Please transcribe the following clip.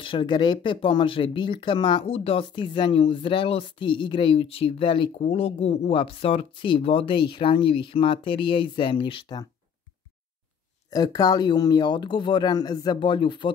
Šargarepe pomaže biljkama u dostizanju zrelosti, igrajući veliku ulogu u apsorpciji vode i hranljivih materija iz zemljišta. Kalijum je odgovoran za bolju